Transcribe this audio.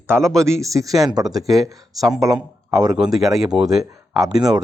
தளபதி 69 படத்துக்கு சம்பளம் அவருக்கு வந்து கிடைக்க போகுது அப்படின்னு ஒரு.